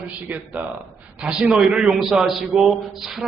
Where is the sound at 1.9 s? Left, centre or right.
Centre.